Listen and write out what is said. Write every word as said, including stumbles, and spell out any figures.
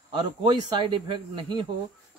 और कोई side effect नहीं हो।